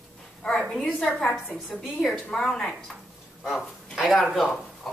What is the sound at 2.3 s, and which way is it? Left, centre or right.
Speech, centre.